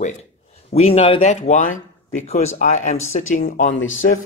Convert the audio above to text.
We know that. Why? Because I am sitting on the surface.